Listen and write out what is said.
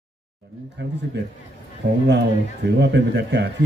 ครั้งที่ 11 ของเราถือว่าเป็นบรรยากาศที่